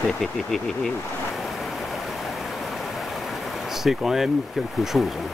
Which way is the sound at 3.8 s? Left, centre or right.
Centre.